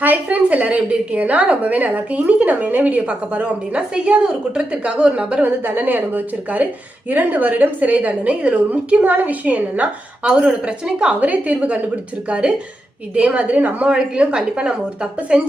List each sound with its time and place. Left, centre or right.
0.0 s a woman's voice: right
5.4 s a woman's voice: right
13.8 s a woman's voice: right